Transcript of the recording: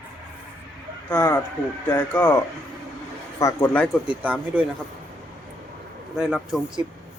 ถ้าถูกใจก็ ฝากกดไลค์กดติดตามให้ด้วยนะครับ ได้รับชมคลิป